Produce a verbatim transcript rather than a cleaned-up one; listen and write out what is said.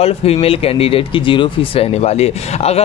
All female candidate की zero fees रहने वाली है। अगर।